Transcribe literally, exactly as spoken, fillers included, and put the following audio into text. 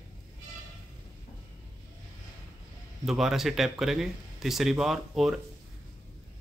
दोबारा से टैप करेंगे तीसरी बार और।